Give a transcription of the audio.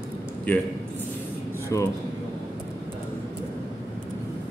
Yeah. So.